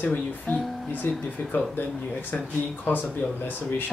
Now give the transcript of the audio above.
Say when you feed, is it difficult? Then you accidentally cause a bit of laceration.